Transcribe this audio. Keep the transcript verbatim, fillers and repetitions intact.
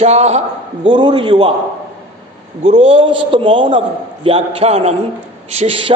गुरुर्युवा गुरोस्तु मौन व्याख्यानम शिष्या।